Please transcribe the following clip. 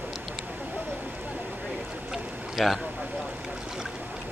Yeah.